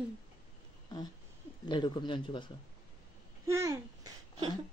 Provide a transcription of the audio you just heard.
ᱞᱟᱹᱰᱩ ᱠᱚᱢ ᱡᱚᱢ ᱦᱚᱪᱚ ᱠᱚᱣᱟ ᱥᱮ ᱵᱟᱝ? ᱦᱮᱸ᱾